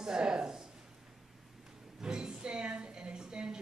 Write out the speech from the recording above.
Says. Please stand and extend